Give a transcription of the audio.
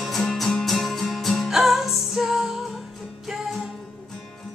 I'll start again.